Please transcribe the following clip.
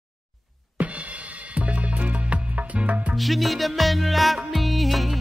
She need a man like me.